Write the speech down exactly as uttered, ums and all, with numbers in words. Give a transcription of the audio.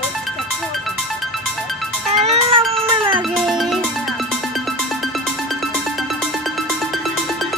Hello.